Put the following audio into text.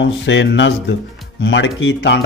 से नज़द मड़की तांडा।